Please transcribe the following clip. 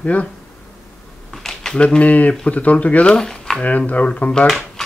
Yeah, let me put it all together and I will come back.